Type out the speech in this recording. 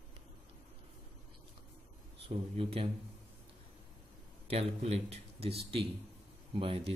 So you can calculate this T by this.